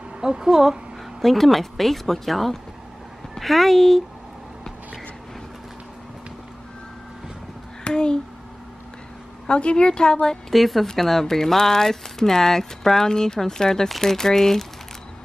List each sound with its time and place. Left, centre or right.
0.2 s a woman's voice: right
1.2 s speech: centre
7.9 s speech: left
9.5 s a woman's voice: left
10.5 s speech: centre